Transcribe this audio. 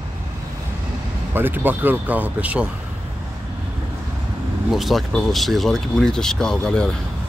Olha que bacana o carro, pessoal. Vou mostrar aqui pra vocês. Olha que bonito esse carro, galera.